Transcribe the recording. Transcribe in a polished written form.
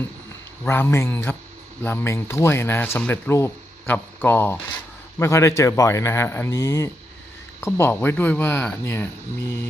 ราเมงครับ ราเมงถ้วยนะสำเร็จรูปครับก็ ไม่ค่อยได้เจอบ่อยนะฮะ อันนี้ เขาบอกไว้ด้วยว่าเนี่ยมี